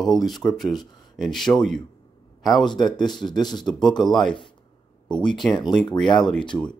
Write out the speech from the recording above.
Holy Scriptures and show you. How is that this is the book of life, but we can't link reality to it?